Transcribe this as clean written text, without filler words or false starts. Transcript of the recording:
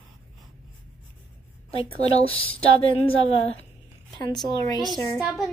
Like little stubbins of a pencil eraser.